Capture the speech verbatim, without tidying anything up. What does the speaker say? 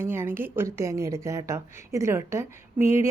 തേങ്ങയാണെങ്കിൽ ഒരു തേങ്ങ എടുക്കുക കേട്ടോ. ഇതിലോട്ട് മീഡിയം.